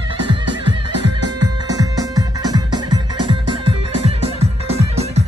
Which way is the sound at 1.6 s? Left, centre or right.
Centre.